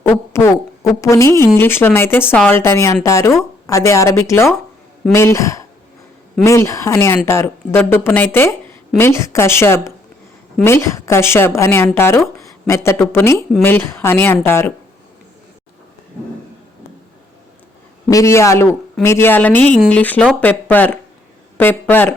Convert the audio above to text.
ఉప్పు. ఉప్పుని ఇంగ్లీష్లోనైతే సాల్ట్ అని అంటారు. అదే అరబిక్లో మిల్హ్, మిల్హ్ అని అంటారు. దొడ్డుప్పునైతే మిల్హ్ కషబ్, మిల్హ్ కషబ్ అని అంటారు. మెత్తటుప్పుని మిల్హ్ అని అంటారు. మిరియాలు. మిరియాలని ఇంగ్లీష్లో పెప్పర్, పెప్పర్.